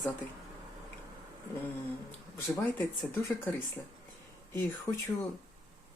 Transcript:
Вживайте, це дуже корисно. І хочу.